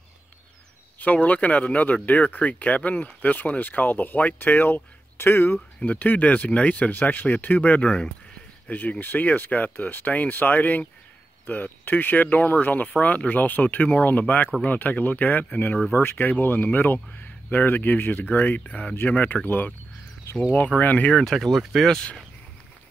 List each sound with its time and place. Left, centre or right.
0.9 s speech: left
5.8 s speech: left
15.9 s speech: left
21.1 s speech: centre